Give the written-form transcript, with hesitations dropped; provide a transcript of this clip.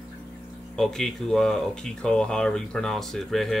Okiku, Okiko, however you pronounce it, redhead.